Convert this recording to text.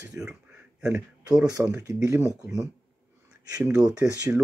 Bahsediyorum. Yani Torasan'daki bilim okulunun şimdi o tescilli